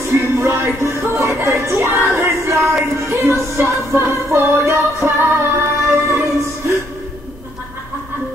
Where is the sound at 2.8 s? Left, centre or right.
Right.